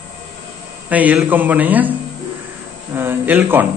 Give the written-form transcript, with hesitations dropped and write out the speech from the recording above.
नहीं, L combo नहीं है, एल्कॉन।